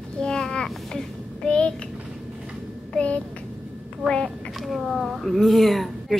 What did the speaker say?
Yeah, big, big brick wall. Yeah. You're